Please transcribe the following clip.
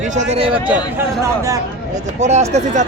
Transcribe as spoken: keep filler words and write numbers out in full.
বিশ হাজার এই বাচ্চা। এই যে পরে আসতেছি।